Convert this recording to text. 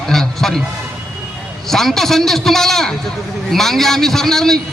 Sorry, सांगतो संदेश तुम्हाला, मांगे आम्ही सरणार नाही.